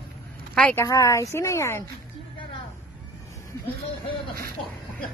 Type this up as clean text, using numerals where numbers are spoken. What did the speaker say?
Hi ka, hi. Sino yan?